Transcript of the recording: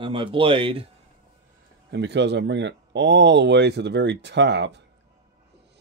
On my blade, and because I'm bringing it all the way to the very top,